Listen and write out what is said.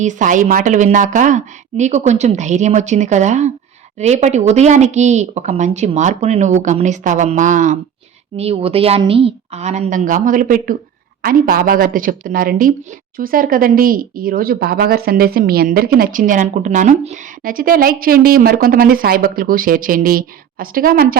ఈ సాయి మాటలు విన్నాక నీకు కొంచెం ధైర్యం వచ్చింది కదా. రేపటి ఉదయానికి ఒక మంచి మార్పుని నువ్వు గమనిస్తావమ్మా. నీ ఉదయాన్ని ఆనందంగా మొదలుపెట్టు అని బాబాగారితో చెప్తున్నారండి. చూశారు కదండి, ఈరోజు బాబాగారి సందేశం మీ అందరికీ నచ్చింది అని అనుకుంటున్నాను. నచ్చితే లైక్ చేయండి, మరికొంతమంది సాయి భక్తులకు షేర్ చేయండి. ఫస్ట్గా మన